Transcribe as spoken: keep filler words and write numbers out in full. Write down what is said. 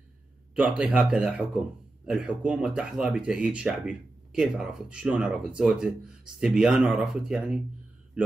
تعطي هكذا حكم؟ الحكومة تحظى بتأييد شعبي. كيف عرفت؟ شلون عرفت؟ سويت استبيان وعرفت يعني؟